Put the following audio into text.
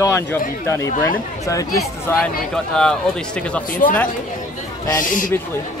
Design job you've done here, Brendan. So this design, we got all these stickers off the internet, and individually.